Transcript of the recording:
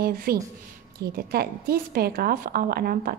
Having. Okay, dekat this paragraph awak nampak.